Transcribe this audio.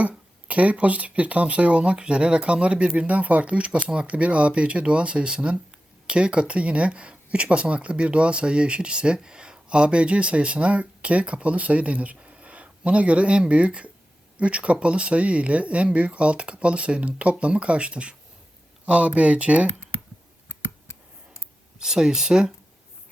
K pozitif bir tam sayı olmak üzere rakamları birbirinden farklı 3 basamaklı bir ABC doğal sayısının K katı yine 3 basamaklı bir doğal sayıya eşit ise ABC sayısına K kapalı sayı denir. Buna göre en büyük 3 kapalı sayı ile en büyük 6 kapalı sayının toplamı kaçtır? ABC sayısı.